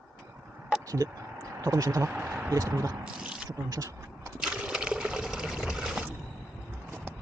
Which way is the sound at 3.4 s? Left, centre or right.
Right.